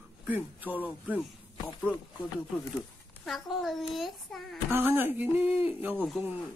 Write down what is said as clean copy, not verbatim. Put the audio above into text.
Bim, salah, bim, abrak, kadabra gitu. Aku nggak bisa. Tangannya gini, yang ngomong.